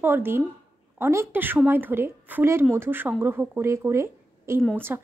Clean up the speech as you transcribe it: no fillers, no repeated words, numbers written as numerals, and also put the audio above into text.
পর দিন অনেকটা সময় ধরে ফুলের মধু সংগ্রহ করে করে এই মৌচাক।